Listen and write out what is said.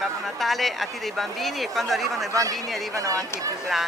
Babbo Natale attira i bambini e quando arrivano i bambini arrivano anche i più grandi.